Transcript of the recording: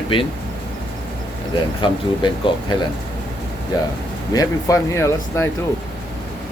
Philippines, and then come to Bangkok, Thailand. Yeah, we having fun here last night too.